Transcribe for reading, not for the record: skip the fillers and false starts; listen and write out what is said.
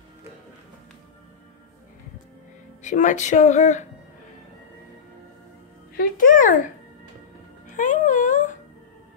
She might show her. Right there. Hi, Will.